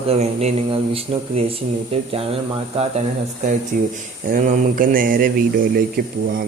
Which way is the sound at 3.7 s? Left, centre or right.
Right.